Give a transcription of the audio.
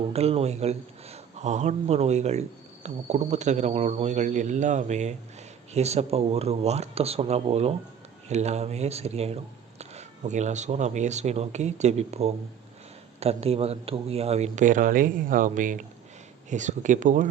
உடல் நோய்கள், ஆன்ம நோய்கள், நம்ம குடும்பத்தில் இருக்கிறவங்களோட நோய்கள் எல்லாமே ஏசப்பா ஒரு வார்த்தை சொன்னால் போதும், எல்லாமே சரியாயிடும். ஓகேங்களா? ஸோ நாம் இயேசுவை நோக்கி ஜெபிப்போம். தந்தை, மகன், தூய ஆவியின் பெயராலே ஆமேன். இயேசுவுக்கே புகழ்.